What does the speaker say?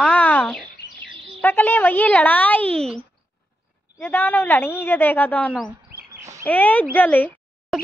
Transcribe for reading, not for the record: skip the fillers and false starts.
हाँ, टकले में ये लड़ाई, ये दोनों लड़ी, ये देखा दोनों। ए जले।